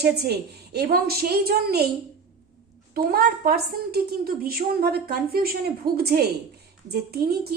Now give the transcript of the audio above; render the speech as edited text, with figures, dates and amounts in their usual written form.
এসেছে এবং সেই জন্যেই তোমার পার্সনটি কিন্তু ভীষণভাবে কনফিউশনে ভুগছে যে তিনি কি।